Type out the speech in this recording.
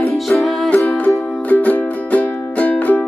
Shadow.